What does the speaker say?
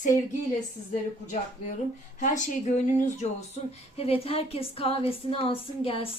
Sevgiyle sizleri kucaklıyorum. Her şey gönlünüzce olsun. Evet, herkes kahvesini alsın gelsin.